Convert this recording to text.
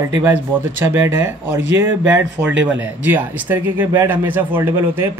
Quality wise बहुत अच्छा bed है और ये बेड फोल्डेबल है। जी हाँ, इस तरीके के बेड हमेशा फोल्डेबल होते हैं।